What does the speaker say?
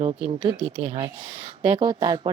কিন্তু দিতে হয়। দেখো তারপর।